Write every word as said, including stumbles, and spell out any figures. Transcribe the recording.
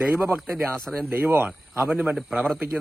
ദൈവഭക്തന്റെ ആശ്രയം ദൈവമാണ്. അവന് വേണ്ടി പ്രവർത്തിക്കുന്ന.